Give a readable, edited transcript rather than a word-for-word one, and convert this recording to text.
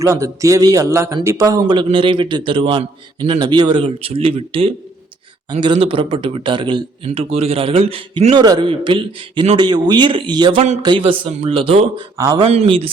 அந்த தேவையை அல்லாஹ் கண்டிப்பாக உங்களுக்கு நிறைவேற்றி தருவான் என்று நபி அவர்கள் சொல்லிவிட்டு அங்கிருந்து புறப்பட்டு விட்டார்கள் என்று கூறுகிறார்கள். இன்னொரு அறிவிப்பில், என்னுடைய உயிர் எவன் கைவசம் உள்ளதோ அவன் மீது.